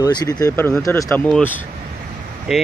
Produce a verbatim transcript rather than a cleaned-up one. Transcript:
De City T V para un entero, estamos en